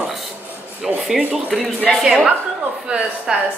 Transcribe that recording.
Nachts. Ongeveer toch? 3 uur Blijf jij wakker of?